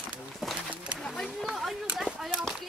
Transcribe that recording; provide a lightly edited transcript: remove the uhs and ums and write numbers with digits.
Ja, Angelo zegt, ah ja, oké.